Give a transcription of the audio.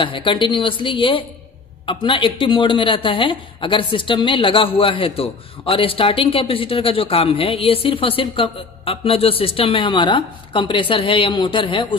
है, कंटिन्यूअसली ये अपना एक्टिव मोड में रहता है अगर सिस्टम में लगा हुआ है तो। और स्टार्टिंग कैपेसिटर का जो काम है ये सिर्फ और सिर्फ अपना जो सिस्टम है हमारा, कंप्रेसर है या मोटर है,